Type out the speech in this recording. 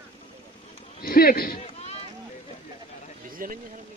6.